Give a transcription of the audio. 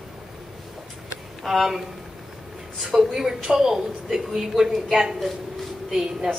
So we were told that we wouldn't get the